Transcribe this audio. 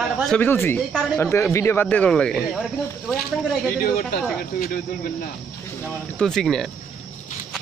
ছবি তুলছি, ভিডিও বাদ দিয়ে করার লাগে। ভিডিও করতে, ভিডিও তুলবেন না। তুলছি কিনা?